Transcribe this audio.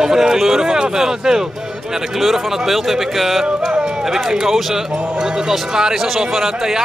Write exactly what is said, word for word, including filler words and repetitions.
Over de kleuren van het beeld. Ja, de kleuren van het beeld heb ik, uh, heb ik gekozen omdat het als het ware is alsof er een theater.